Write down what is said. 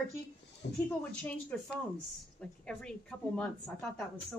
People would change their phones like every couple months. I thought that was so